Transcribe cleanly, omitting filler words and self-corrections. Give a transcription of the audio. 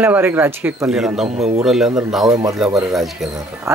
ಬಾರಿಗೆ ರಾಜಕೀಯಕ್ಕೆ ಬಂದಿರೋ ನಮ್ಮ ಊರಲ್ಲಿ ಅಂದ್ರೆ ನಾವೇ ಮೊದಲೇ ಬಾರಿ ರಾಜಕೀಯದವರು.